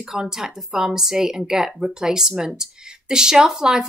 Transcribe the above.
Contact the pharmacy and get replacement. The shelf life